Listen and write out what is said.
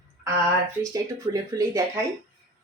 আর ফ্রিজটা একটু খুলে খুলেই দেখাই।